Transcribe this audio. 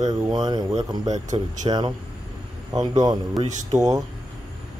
Everyone, and welcome back to the channel. I'm doing a restore.